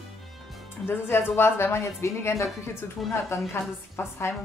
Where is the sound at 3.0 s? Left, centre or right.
Centre.